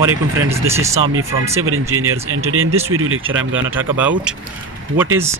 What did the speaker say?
Alaikum friends, this is Sami from Civil Engineers, and today in this video lecture I'm gonna talk about what is